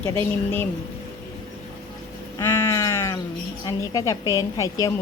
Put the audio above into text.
จะได้นิ่มๆ อันนี้ก็จะเป็นไข่เจียวหมู